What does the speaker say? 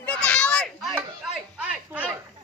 Bitawan! Ay! Ay! Ay! Ay!